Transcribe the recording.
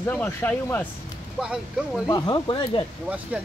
Vamos achar aí umas... Um barrancão ali. Um barranco, né, Jack? Eu acho que ali.